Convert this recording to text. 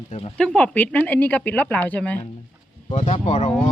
ถึงพอปิดนั้นไอ้นี่ก็ปิดรอบเปล่าใช่ไหม พอถ้าปอเรา